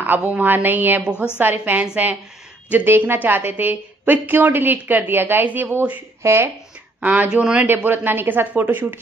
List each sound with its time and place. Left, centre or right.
0.0 s a woman's voice: right
1.1 s a woman's voice: left
1.4 s a woman's voice: right
6.2 s speech: right
7.0 s a woman's voice: right